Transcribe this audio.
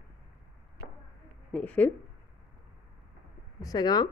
نقفل. بصوا يا جماعة.